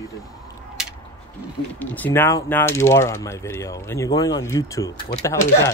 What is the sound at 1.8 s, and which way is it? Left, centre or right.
Speech, centre.